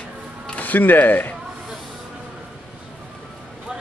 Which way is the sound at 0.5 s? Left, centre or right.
Left.